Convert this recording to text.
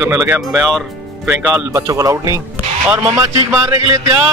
करने लगे मैं और प्रियंका, बच्चों को अलाउड नहीं। और मम्मा चीख मारने के लिए तैयार।